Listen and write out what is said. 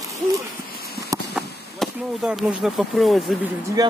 Восьмой удар нужно попробовать забить в девятку.